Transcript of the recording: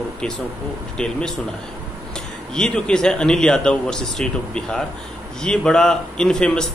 केसों को डिटेल में सुना है। ये जो केस है Anil Yadav versus state of Bihar, ये बड़ा इनफेमस।